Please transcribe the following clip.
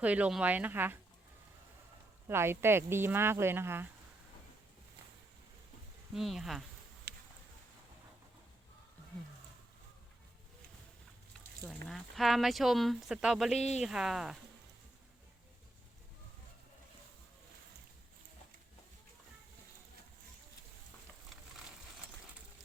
เคยลงไว้นะคะ ไหลแตกดีมากเลยนะคะ นี่ค่ะ สวยมาก พามาชมสตรอเบอรี่ค่ะ